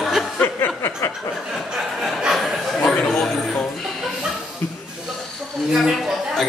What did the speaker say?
Want me to hold your phone? I